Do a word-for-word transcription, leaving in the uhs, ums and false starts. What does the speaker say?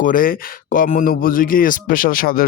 করে কমন উপযোগী স্পেশাল।